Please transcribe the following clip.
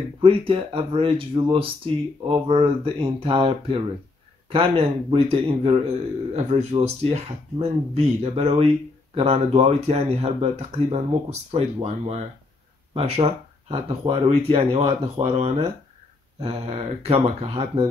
Greater average velocity over the entire period. کامیان greater average velocity؟ حتما B، لەبەرەوەی گەڕانە دواوەی تیانی هەر بە تقریبا وەکو straight line وایە. باشە، هاتنە خوارەوەی تیانی ئەوە هاتنە خوارەوانە کەمەکە هاتنە.